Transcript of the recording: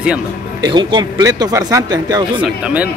Diciendo. Es un completo farsante Santiago Zúñiga. Exactamente.